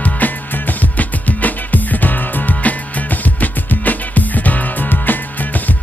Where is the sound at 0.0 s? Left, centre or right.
Left.